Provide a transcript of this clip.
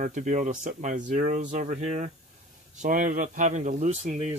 To be able to set my zeros over here. So I ended up having to loosen these.